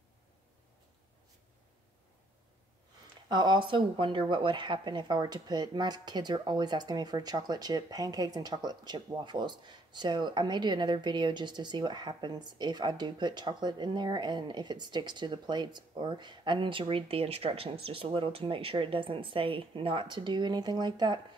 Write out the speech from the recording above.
I also wonder what would happen if I were to put, my kids are always asking me for chocolate chip pancakes and chocolate chip waffles. So I may do another video just to see what happens if I do put chocolate in there and if it sticks to the plates, or I need to read the instructions just a little to make sure it doesn't say not to do anything like that.